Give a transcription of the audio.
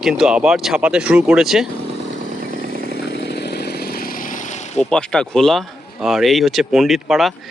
কিন্তু আবার ছাপাতে শুরু করেছে। ওপাশটা ঘোলা, আর এই হচ্ছে পণ্ডিতপাড়া।